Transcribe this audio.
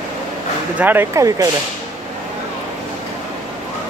इकडे झाड आहे का विकायला?